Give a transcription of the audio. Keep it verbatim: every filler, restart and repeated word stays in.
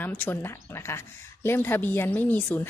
ำชนหนักนะคะ เล่มทะเบียนไม่มีสูญ